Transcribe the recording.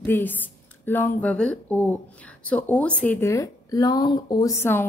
This long vowel O. So O say the long O sound.